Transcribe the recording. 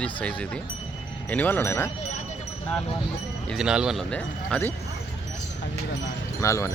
ఇది సైజ్ ఇది ఎన్ని వాళ్ళు ఉన్నాయనా? 4 వందలు. ఇది 4 వందలు ఉంది. అది? అది కూడా 4. 4 వందలు.